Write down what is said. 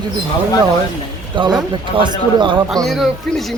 যদি ভালো না হয় তাহলে আপনি কাজ করে আরাম পাবেন। ফিনিশিং।